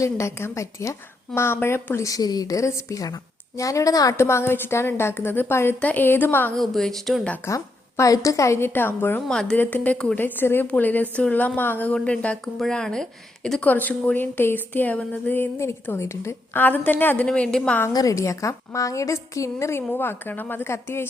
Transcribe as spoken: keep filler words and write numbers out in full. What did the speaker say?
ഉണ്ടാക്കാൻ പറ്റിയ മാമ്പഴ പുളിശ്ശേരിയുടെ റെസിപ്പി കാണാം. ഞാനിവിടെ നാട്ടുമാങ്ങ വെച്ചിട്ടാണ് ഉണ്ടാക്കുന്നത്. പഴുത്ത ഏത് മാങ്ങ ഉപയോഗിച്ചിട്ടും ഉണ്ടാക്കാം. പഴുത്ത് കഴിഞ്ഞിട്ടാകുമ്പോഴും മധുരത്തിന്റെ കൂടെ ചെറിയ പുളിരസമുള്ള മാങ്ങ കൊണ്ട് ഉണ്ടാക്കുമ്പോഴാണ് ഇത് കുറച്ചും കൂടിയും ടേസ്റ്റി ആവുന്നത് എന്ന് എനിക്ക് തോന്നിയിട്ടുണ്ട്. ആദ്യം തന്നെ അതിനു വേണ്ടി മാങ്ങ റെഡിയാക്കാം. മാങ്ങയുടെ സ്കിന്ന് റിമൂവ് ആക്കണം. അത് കത്തി.